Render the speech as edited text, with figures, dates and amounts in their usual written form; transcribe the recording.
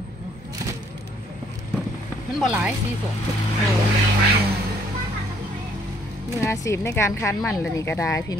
มันบ่หลายสีส้ม มืออาชีพในการคั้นมันแล้วนี่ก็ได้พี่